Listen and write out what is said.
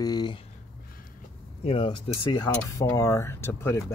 You know, to see how far to put it back.